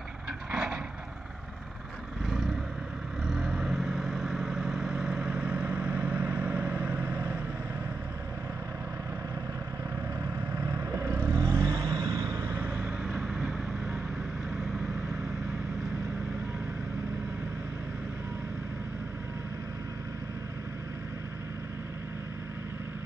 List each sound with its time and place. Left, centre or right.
0.5 s vehicle: centre
2.2 s vehicle: centre; by 7.3 s right
10.5 s vehicle: right
12.4 s vehicle: right
12.6 s vehicle: centre